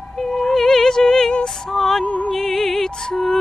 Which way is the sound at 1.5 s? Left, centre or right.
Centre.